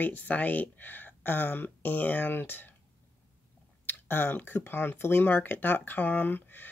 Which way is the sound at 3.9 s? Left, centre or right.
Left.